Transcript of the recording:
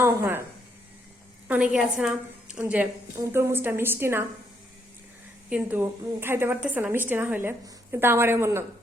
হয়। অনেকে আছে না যে তরমুজটা মিষ্টি না, কিন্তু খাইতে পারতেছে না মিষ্টি না হইলে, কিন্তু আমার এমন না।